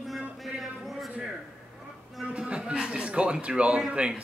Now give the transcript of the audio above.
He's just going through all the things.